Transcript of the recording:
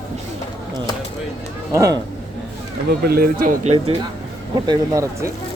ആ, അപ്പോൾ പിള്ളേർ ചോക്ലേറ്റ് കൊട്ടയിൽ നിറച്ച്.